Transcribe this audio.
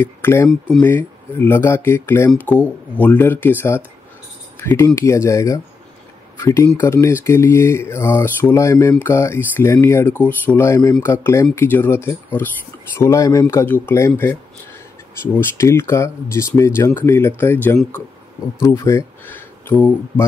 एक क्लैंप में लगा के क्लैंप को होल्डर के साथ फिटिंग किया जाएगा। फिटिंग करने के लिए 16 mm का इस लैनयार्ड को 16 mm का क्लैंप की ज़रूरत है और 16 mm का जो क्लैंप है वो स्टील का, जिसमें जंक नहीं लगता है, जंक प्रूफ है। तो